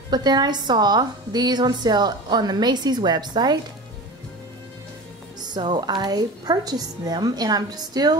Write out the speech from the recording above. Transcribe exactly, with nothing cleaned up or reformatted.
But then I saw these on sale on the Macy's website. So I purchased them, and I'm still